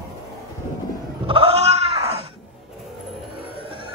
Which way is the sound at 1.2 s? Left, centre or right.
Right.